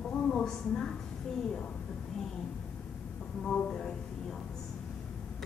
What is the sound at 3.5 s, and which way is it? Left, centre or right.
Speech, centre.